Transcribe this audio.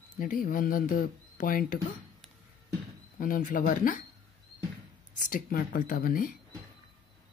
ನೋಡಿ, ಒಂದೊಂದು ಪಾಯಿಂಟ್ಗೂ ಒಂದೊಂದು ಫ್ಲವರ್ನ ಸ್ಟಿಕ್ ಮಾಡ್ಕೊಳ್ತಾ ಬನ್ನಿ.